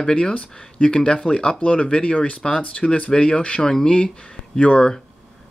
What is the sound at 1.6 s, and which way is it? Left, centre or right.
Speech, left.